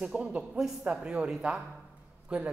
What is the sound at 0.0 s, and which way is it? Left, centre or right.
A man's voice, centre.